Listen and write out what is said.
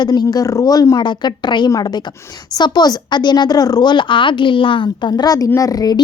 ಅದನ್ನ ಹಿಂಗೆ ರೋಲ್ ಮಾಡೋಕೆ ಟ್ರೈ ಮಾಡ್ಬೇಕು. ಸಪೋಸ್ ಅದೇನಾದ್ರೂ ರೋಲ್ ಆಗಲಿಲ್ಲ ಅಂತಂದ್ರೆ ಅದು ಇನ್ನೂ ರೆಡಿ.